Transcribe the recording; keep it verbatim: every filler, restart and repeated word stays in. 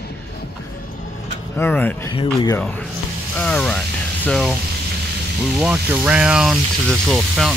All right, here we go. All right, so we walked around to this little fountain.